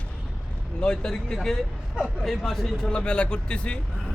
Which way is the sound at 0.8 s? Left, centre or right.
Centre.